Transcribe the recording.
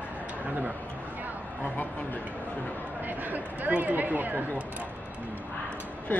来这边。好好好，谢谢。给我，给我，给我，给我，给我啊！嗯。谢谢。